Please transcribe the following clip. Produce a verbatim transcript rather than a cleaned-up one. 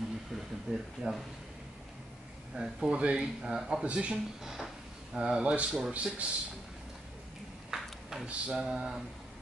You could have compared it with the others. Uh, for the uh, opposition, uh, low score of six. As um,